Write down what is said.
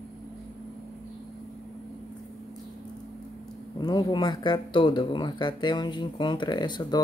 Eu não vou marcar toda, vou marcar até onde encontra essa dobra.